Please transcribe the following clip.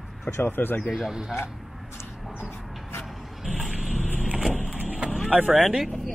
Coachella feels like deja vu hat. Hi for Andy?